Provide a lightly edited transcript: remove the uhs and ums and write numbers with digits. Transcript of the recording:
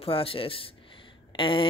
Process. And